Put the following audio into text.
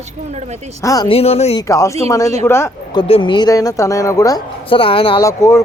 ఉండడం అయితే ఇష్టం. నేను ఈ కాస్ట్యూమ్ అనేది కూడా కొద్దిగా మీరైనా తనైనా కూడా సరే ఆయన అలా.